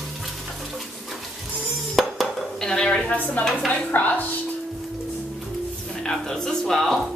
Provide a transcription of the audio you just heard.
And then I already have some others that I crushed. I'm gonna add those as well.